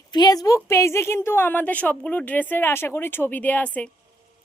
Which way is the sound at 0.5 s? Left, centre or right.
Left.